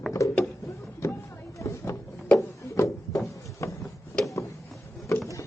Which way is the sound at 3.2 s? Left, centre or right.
Left.